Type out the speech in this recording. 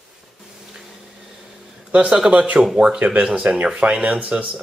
Let's talk about your work, your business, and your finances.